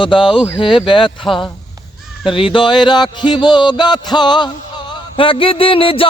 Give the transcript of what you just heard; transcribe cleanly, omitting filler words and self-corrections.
দাও হে ব্যথা, হৃদয় রাখিব গাথা, একদিন।